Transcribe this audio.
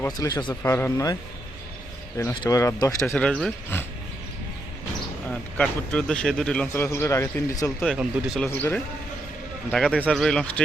45 আছে ফারহান 9। এই লঞ্চটি আবার রাত 10টায় ছেড়ে আসবে। আর কাঠপট্টির উদ্দেশ্যে এই দুটি লঞ্চ চলাচল করে, আগে তিনটি চলতো, এখন দুটি চলাচল করে। ঢাকা থেকে ছাড়বে এই লঞ্চটি।